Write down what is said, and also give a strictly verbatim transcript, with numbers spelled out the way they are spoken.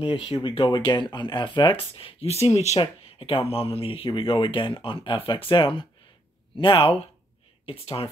Mia, Here We Go Again on F X. You see me check out Mamma Mia, Here We Go Again on F X M. Now, it's time.